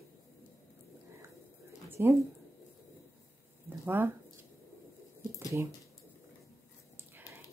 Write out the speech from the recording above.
1, 2 и 3.